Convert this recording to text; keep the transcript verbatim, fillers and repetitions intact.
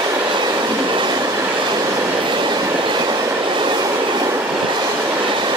(no speech)